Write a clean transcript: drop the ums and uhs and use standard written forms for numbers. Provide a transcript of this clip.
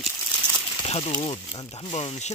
파도 한번.